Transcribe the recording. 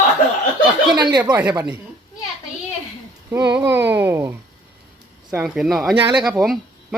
เอาคือนั่งเรียบร้อยใช่บัดนี้ เมียตี โอ้โห สร้างเป็นเนาะเอายางเลยครับผม